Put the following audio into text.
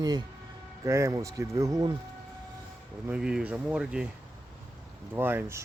КМовський двигун в новій вже морді, 2 інш.